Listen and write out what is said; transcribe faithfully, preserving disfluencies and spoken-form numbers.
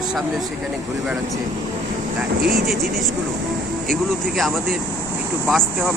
সামনে সেখানে ঘুরে বেড়াচ্ছে। তা এই যে জিনিসগুলো, এগুলো থেকে আমাদের একটু বাঁচতে হবে।